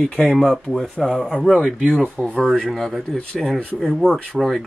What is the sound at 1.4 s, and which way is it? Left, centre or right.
Speech, centre.